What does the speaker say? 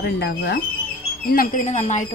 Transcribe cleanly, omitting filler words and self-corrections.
ഉണ്ടാവുക. ഇനി നമുക്കിതിനെ നന്നായിട്ട്